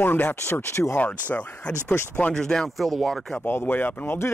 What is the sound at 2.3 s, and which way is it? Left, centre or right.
Speech, centre.